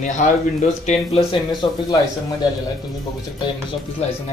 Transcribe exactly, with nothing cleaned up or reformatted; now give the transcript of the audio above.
आणि हा Windows ten plus M S Office लायसनमध्ये आलेला आहे. तुम्ही बघू शकता, M S office licence.